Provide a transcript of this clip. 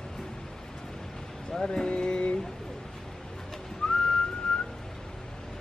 Sorry.